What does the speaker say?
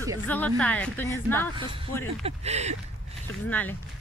Золотая, кто не знал, кто спорил, чтобы знали.